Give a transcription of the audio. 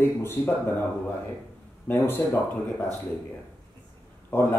एक मुसीबत बना हुआ है। मैं उसे डॉक्टर के पास ले गया और।